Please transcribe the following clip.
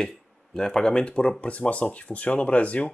né, pagamento por aproximação, que funciona no Brasil.